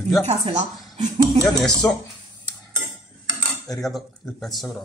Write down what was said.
In casa là. E adesso è arrivato il pezzo grosso.